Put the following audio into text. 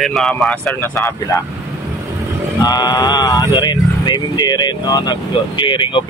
Mga master, nasa kabila. Ano rin, may MMDA rin, no, nag-clearing of.